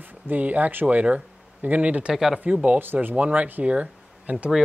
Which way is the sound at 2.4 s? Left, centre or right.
Right.